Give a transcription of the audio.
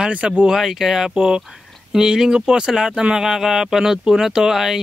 Mahal sa buhay. Kaya po, inihiling ko po sa lahat ng makakapanood po na to ay